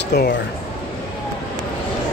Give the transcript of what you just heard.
Store.